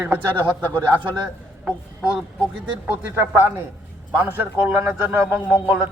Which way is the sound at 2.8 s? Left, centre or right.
Right.